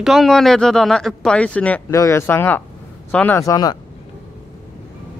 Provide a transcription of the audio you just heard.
公关列车到那110年6月3号，稍等稍等。